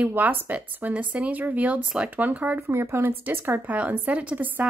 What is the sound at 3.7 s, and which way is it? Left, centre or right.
Speech, right.